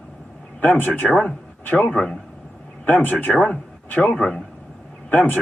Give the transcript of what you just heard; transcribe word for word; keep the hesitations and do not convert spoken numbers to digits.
Them are children. Children. Them are children. Children. Them.